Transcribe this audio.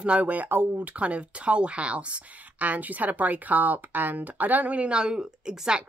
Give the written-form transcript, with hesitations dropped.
Nowhere old kind of toll house, and she's had a breakup, and I don't really know exactly.